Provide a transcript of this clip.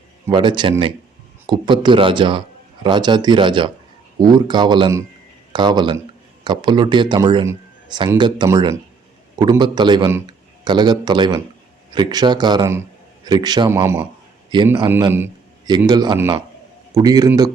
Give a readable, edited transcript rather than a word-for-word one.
வட சென்னை. குப்பத்து ராஜா, ராஜாதி ராஜா, ஊர் காவலன், காவலன், கப்பலோட்டிய தமிழன், சங்கத் தமிழன், குடும்பத் தலைவன், கலகத் தலைவன், ரிக்ஷாக்காரன், ரிக்ஷா மாமா, என் அண்ணன், எங்கள் அண்ணா, குடியிருந்த.